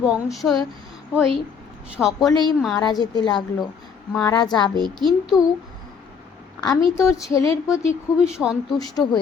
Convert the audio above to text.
বংশ ওই সকলেই মারা যেতে লাগলো, মারা যাবে, কিন্তু আমি তোর ছেলের প্রতি খুবই সন্তুষ্ট হয়ে।